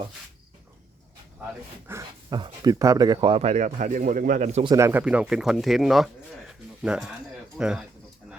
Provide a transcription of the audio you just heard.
ภารกิจ อ่ะปิดภาพอะไรก็ขออภัยนะครับหาเรื่องหมดเรื่องมากกันสนุกสนานครับพี่น้องเป็นคอนเทนต์เนาะ สนุกสนานเออพูดหน่อยสนุกสนาน